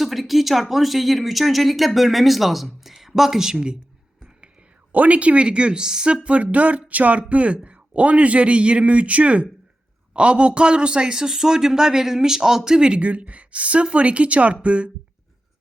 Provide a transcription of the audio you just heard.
02 çarpı 10 üzeri 23'ü öncelikle bölmemiz lazım. Bakın şimdi. 12,04 çarpı 10 üzeri 23'ü Avogadro sayısı sodyumda verilmiş 6,02 çarpı.